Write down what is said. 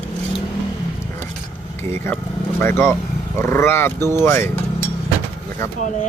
โอเคครับ ต่อไปก็ราดด้วย นะครับ พอแล้